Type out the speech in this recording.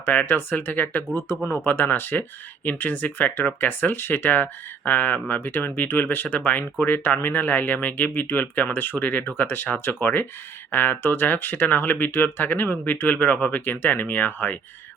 Parietal sell থেকে একটা গুরুত্বপূর্ণ উপাদান আসে, intrinsic factor of castle, সেটা ভিটামিন B12 এর সাথে বাইন্ড করে টার্মিনাল আইলিয়ামে গিয়ে B12কে আমাদের শরীরে ঢোকাতে সাহায্য করে। তো যাই হোক, সেটা না হলে B12 থাকে না এবং B12 এর অভাবে কিন্তু অ্যানিমিয়া হয়।